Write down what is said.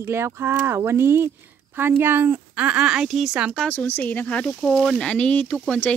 อีกแล้วค่ะ วันนี้พันยาง RRIT 3904 นะคะทุกคน อันนี้ทุกคนจะ